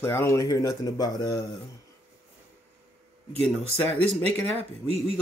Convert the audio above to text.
Play. I don't want to hear nothing about getting no sack. Just make it happen. We